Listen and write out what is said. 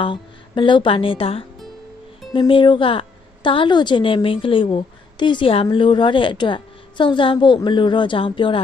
မလုပ်ပါနဲ့သား။မေမေတို့ကသားလိုချင်တဲ့မိန်းကလေးကိုသိစရာမလိုတော့တဲ့အတွက်စုံစမ်းဖို့မလိုတော့ကြောင်းပြောတာ။